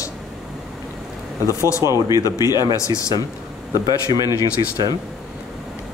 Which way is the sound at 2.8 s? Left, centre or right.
Left.